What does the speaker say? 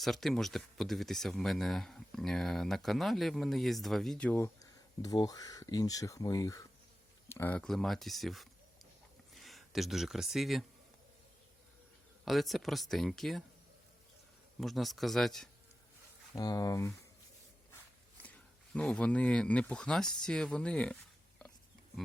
Сорти можете подивитися в мене на каналі. В мене є два відео двох інших моїх клематісів. Теж дуже красиві. Але це простенькі, можна сказати. Ну, вони не пухнасті, вони.